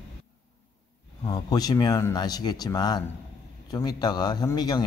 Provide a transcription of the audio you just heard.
보시면 아시겠지만 좀 이따가 현미경에